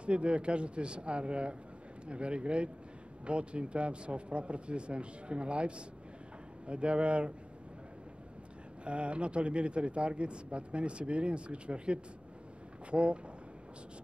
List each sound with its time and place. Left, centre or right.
0.0 s speech: right
8.8 s speech: right